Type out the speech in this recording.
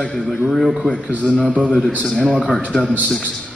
Like real quick, because then above it it said Analog Heart 2006.